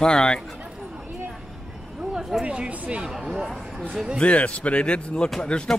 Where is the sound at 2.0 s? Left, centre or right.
Centre.